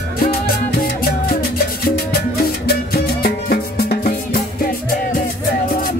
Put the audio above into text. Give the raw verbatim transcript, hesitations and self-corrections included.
Y ahora mejor. Y yo que te deseo.